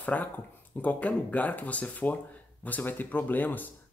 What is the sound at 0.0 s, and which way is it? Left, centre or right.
Speech, left.